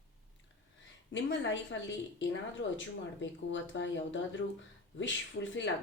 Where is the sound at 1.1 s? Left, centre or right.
Left.